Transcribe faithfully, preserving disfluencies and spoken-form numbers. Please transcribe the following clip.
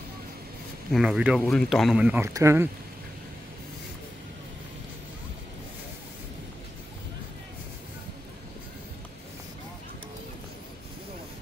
Ունա վիրավորին տանում են արդեն։